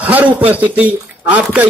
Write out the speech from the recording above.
हर उपस्थिति, आपका।